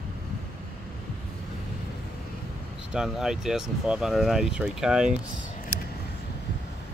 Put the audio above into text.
It's done 8,583 Ks.